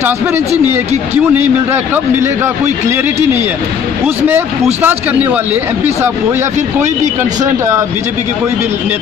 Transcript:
Transparency नहीं है कि क्यों नहीं मिल रहा है, कब मिलेगा, कोई क्लियरिटी नहीं है। उसमें पूछताछ करने वाले एमपी साहब को या फिर कोई भी कंसर्न बीजेपी के कोई भी नेता।